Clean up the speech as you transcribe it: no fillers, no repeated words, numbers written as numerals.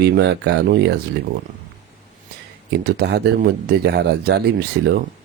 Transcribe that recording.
বিমা কানু ইয়াজলিমুন, কিন্তু তাহাদের মধ্যে যাহারা জালিম ছিল।